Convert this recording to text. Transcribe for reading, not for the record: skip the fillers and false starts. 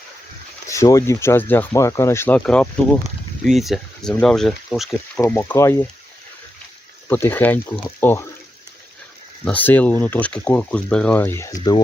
Сьогодні в час дня хмарка знайшла, крапнуло. Дивіться, земля вже трошки промокає потихеньку. О, на силу воно трошки корку збирає, збиває.